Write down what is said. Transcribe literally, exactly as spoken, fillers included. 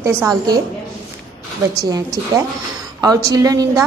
कितने साल के बच्चे हैं, ठीक है। और children in the.